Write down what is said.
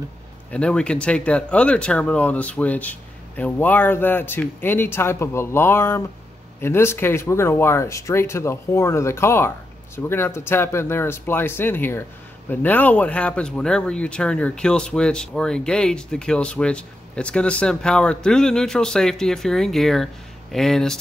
And then we can take that other terminal on the switch and wire that to any type of alarm. In this case, we're going to wire it straight to the horn of the car. So we're going to have to tap in there and splice in here. But now what happens whenever you turn your kill switch or engage the kill switch, it's going to send power through the neutral safety if you're in gear, and it's